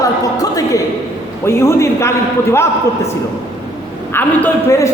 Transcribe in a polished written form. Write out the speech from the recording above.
পক্ষ থেকে ওই ইহুদির গালির প্রতিবাদ করতেছিল। আমি তো ওই।